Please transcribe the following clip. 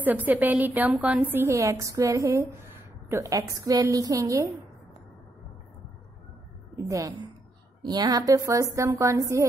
सबसे पहली टर्म कौन सी है? एक्स स्क्वायर है, तो एक्स स्क्वायर लिखेंगे। Then यहाँ पे फर्स्ट टर्म कौन सी है?